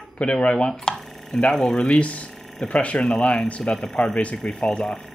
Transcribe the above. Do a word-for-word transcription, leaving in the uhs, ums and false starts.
Put it where I want, and that will release the pressure in the line so that the part basically falls off.